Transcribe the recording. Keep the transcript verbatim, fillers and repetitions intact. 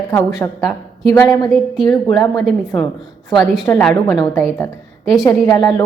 खाऊ शकता. हिवाळ्यामध्ये तीळ गुळामध्ये मिसळून स्वादिष्ट लाडू बनवता येतात. ते शरीराला.